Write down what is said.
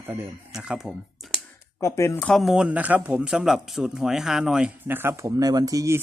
ก็เดิมนะครับผม ก็เป็นข้อมูลนะครับผมสำหรับสูตรหวยฮานอยนะครับผมในวันที่